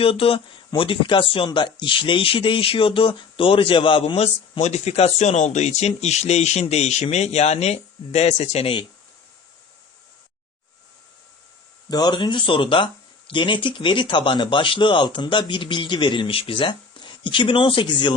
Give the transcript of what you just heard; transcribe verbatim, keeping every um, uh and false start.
Modifikasyonda işleyişi değişiyordu. Doğru cevabımız modifikasyon olduğu için işleyişin değişimi, yani D seçeneği. Dördüncü soruda genetik veri tabanı başlığı altında bir bilgi verilmiş bize. iki bin on sekiz yılında